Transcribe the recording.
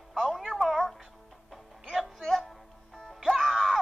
On your marks, get set, go!